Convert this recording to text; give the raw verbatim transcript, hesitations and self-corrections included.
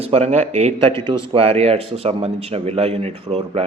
పరంగా eight thirty two square yards సంబంధించిన villa unit floor plan.